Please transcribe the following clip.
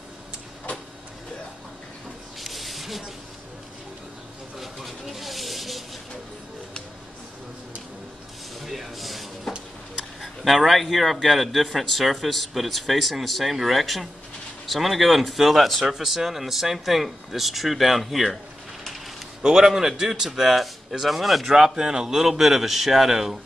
Now right here I've got a different surface, but it's facing the same direction. So I'm going to go ahead and fill that surface in, and the same thing is true down here. But what I'm going to do to that is I'm going to drop in a little bit of a shadow.